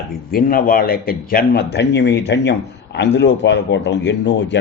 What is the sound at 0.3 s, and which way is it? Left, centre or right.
A man's voice, left.